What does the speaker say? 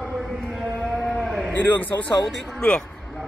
Đi đường xấu xấu tí cũng được.